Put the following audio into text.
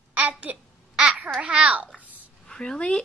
At her house. Really?